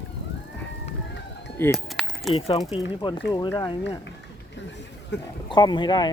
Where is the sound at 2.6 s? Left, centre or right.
Centre.